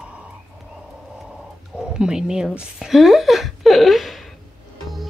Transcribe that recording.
My nails.